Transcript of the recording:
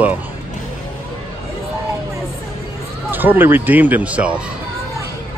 Totally redeemed himself.